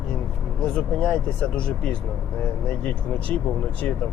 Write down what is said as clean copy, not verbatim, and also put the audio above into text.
І не зупиняйтеся дуже пізно, не йдіть вночі, бо вночі там.